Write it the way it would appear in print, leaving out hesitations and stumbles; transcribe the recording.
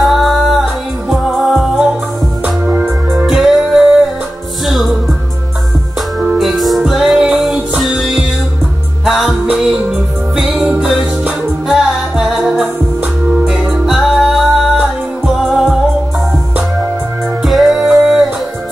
I won't get to explain to you how many fingers you have, and I won't get.